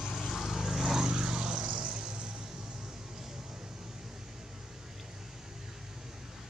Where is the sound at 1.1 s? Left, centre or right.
Right.